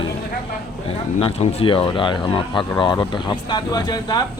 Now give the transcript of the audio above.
นักท่องเที่ยวได้เข้ามาพักรอรถนะครับ สตาร์ทัวร์เชิญครับ.